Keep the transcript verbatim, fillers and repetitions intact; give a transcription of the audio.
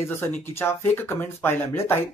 जसं निक्कीच्या fake comments पाहायला मिळत आहेत.